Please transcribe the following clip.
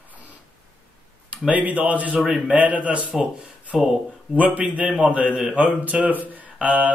Maybe the Aussies are already mad at us for whipping them on their home turf.